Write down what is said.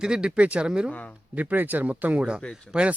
ఇది డ్రిప్ ఇచ్చారా మీరు? డ్రిప్ ఇచ్చారు మొత్తం కూడా. పైన.